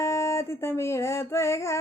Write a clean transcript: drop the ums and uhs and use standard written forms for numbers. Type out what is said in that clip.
तिथं मिळतोय.